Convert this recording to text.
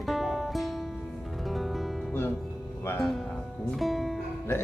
Hương và cúng lễ.